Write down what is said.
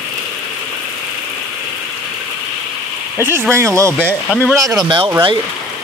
It's just raining a little bit. I mean, we're not gonna melt, right?